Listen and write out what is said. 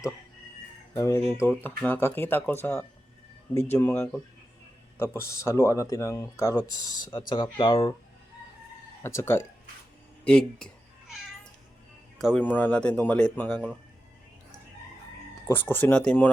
Ito. Gawin natin torta. Nakakita ko sa video, mga kol. Tapos haluan natin ng carrots at saka flour at saka egg. Gawin muna natin itong maliit, mga kol. Kuskusin natin muna.